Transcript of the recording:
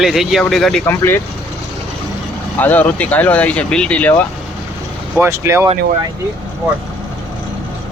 થઈ ગઈ આપણી ગાડી કમ્પ્લીટ. આ જો ઋતિક હાલો જાય છે બિલ્ટી લેવા. પોસ્ટ લેવાની હોય અહીંથી પોસ્ટ.